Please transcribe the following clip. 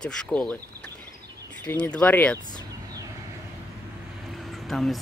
Школы. Чуть ли не дворец. Там из